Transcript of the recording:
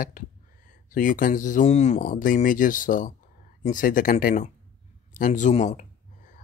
So you can zoom the images inside the container and zoom out.